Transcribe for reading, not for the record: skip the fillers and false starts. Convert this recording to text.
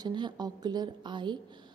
है ऑक्यूलर आई।